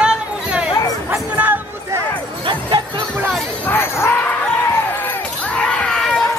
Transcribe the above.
நட்சத்திரம்.